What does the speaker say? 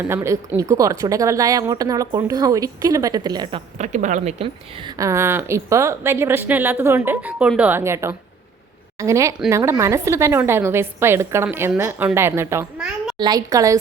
നമ്മൾ എനിക്ക് കുറച്ചുകൂടെയൊക്കെ വലുതായ അങ്ങോട്ടൊന്നും അവളെ കൊണ്ടുപോകാൻ ഒരിക്കലും പറ്റത്തില്ല കേട്ടോ, അത്രയ്ക്ക് ബഹളം വയ്ക്കും. ഇപ്പോൾ വലിയ പ്രശ്നമില്ലാത്തത് കൊണ്ട് കൊണ്ടുപോകാം കേട്ടോ. അങ്ങനെ ഞങ്ങളുടെ മനസ്സിൽ തന്നെ ഉണ്ടായിരുന്നു വെസ്പ എടുക്കണം എന്ന് ഉണ്ടായിരുന്നു കേട്ടോ. Light colours.